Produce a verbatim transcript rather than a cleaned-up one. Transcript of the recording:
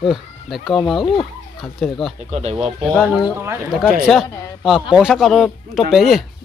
Ừ, để co mà u khá chơi để co. Để co đẩy vào để co để co xe à bỏ sắc co cho bé đi.